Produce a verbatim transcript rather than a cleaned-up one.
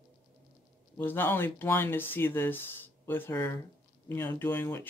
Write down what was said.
was not only blind to see this with her, you know, doing what